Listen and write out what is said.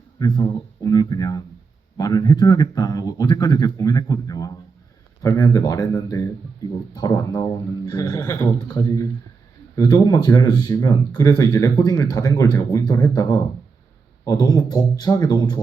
그래서 오늘 그냥 말을 해줘야겠다. 어제까지 계속 고민했거든요. 와, 발매했는데 말했는데 이거 바로 안 나오는데 또 어떡하지? 그래서 조금만 기다려 주시면, 그래서 이제 레코딩을 다 된 걸 제가 모니터를 했다가 너무 벅차게 너무 좋아.